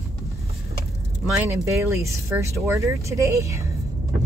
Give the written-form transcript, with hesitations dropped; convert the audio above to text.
Mine and Bailey's first order today.